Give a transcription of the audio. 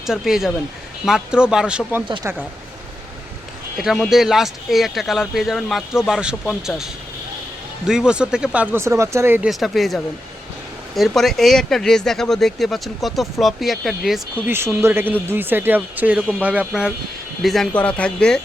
পেয়ে যাবেন মাত্র 1250 টাকা। এটার মধ্যে লাস্ট এই একটা কালার পেয়ে যাবেন মাত্র 1250। 2 বছর থেকে 5 বছরের বাচ্চারা এই ড্রেসটা পেয়ে যাবেন। এরপরে এই একটা ড্রেস দেখাবো, দেখতে পাচ্ছেন কত ফ্লপি একটা ড্রেস, খুবই সুন্দর। এটা কিন্তু দুই সাইডে হচ্ছে এরকমভাবে আপনার ডিজাইন করা থাকবে।